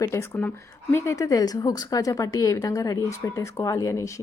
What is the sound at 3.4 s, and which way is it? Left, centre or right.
Speech, left.